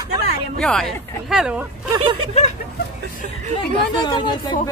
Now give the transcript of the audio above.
De várjál, most Jaj, hello! Gondoltam, hogy fog.